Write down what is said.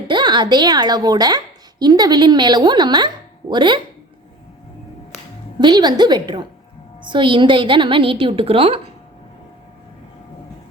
அதே அளவோட இந்த வில்லின் மேலவும் நம்ம ஒரு வில் வந்து வெட்டுறோம். ஸோ இந்த இதை நம்ம நீட்டி விட்டுக்கிறோம்.